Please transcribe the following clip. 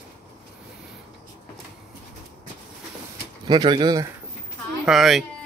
Come on, Charlie, get in there. Hi.